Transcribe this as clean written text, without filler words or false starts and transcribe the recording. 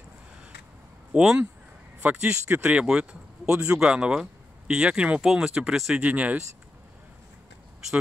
Он фактически требует от Зюганова, и я к нему полностью присоединяюсь, что